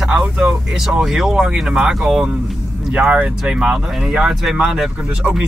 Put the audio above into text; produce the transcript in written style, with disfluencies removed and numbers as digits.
De auto is al heel lang in de maak, al een jaar en 2 maanden. En een jaar en 2 maanden heb ik hem dus ook niet.